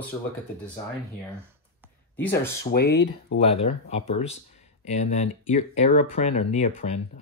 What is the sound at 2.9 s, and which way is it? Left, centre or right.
Speech, left.